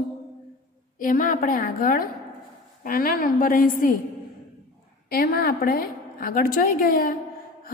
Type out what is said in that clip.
એમાં આપણે આગળ પાના નંબર 80, એમાં આપણે આગળ જોઈ ગયા.